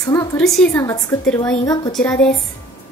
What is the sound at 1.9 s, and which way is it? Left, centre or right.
Speech, centre.